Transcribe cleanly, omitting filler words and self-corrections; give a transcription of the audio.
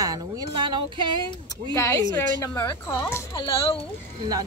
We land okay. We guys, we're in America. Hello. No,